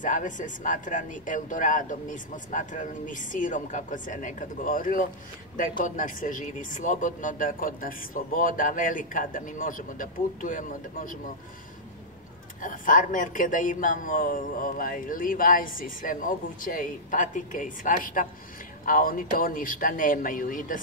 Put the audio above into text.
Zavese smatrani Eldoradom, mi smo smatrani Misirom, kako se nekad govorilo, da je kod nas se živi slobodno, da je kod nas sloboda velika, da mi možemo da putujemo, da možemo farmerke da imamo, Levi's i sve moguće, i patike i svašta, a oni to ništa nemaju. I da